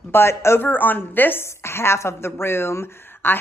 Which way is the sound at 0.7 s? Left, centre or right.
Left.